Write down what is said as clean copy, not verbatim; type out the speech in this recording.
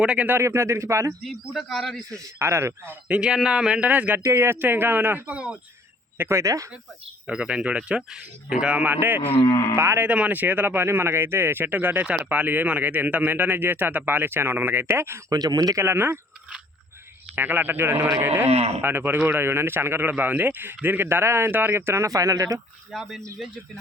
పూటకి ఎంతవరకు చెప్పినా దీనికి పాలు? దీని పూట కారారు ఇస్తుంది. ఆరారు. ఇంకేమన్నా మెయింటెనెన్స్ గట్టిగా చేస్తే ఇంకా ఏమన్నా? ఎక్కువ కావచ్చు. ఎక్కువైతే. ఎక్కువ. ఓకే ఫ్రెండ్స్, చూడొచ్చు. ఇంకా అంటే పాలు అయితే మన చేతుల పని. మనకైతే చెట్టు గడ్డే చాలా పాలు ఇవి. మనకైతే ఎంత మెయింటెనెన్స్ చేస్తే అంత పాలు ఇస్తాయి అనమాట. మనకైతే కొంచెం ముందుకెళ్ళన్నా వెనకాల అట్ట చూడండి మనకైతే. అండ్ పొరుగు కూడా చూడండి, శనకట్ కూడా బాగుంది. దీనికి ధర ఎంతవరకు చెప్తున్నా, ఫైనల్ రేటు? 58,000 చెప్పిన.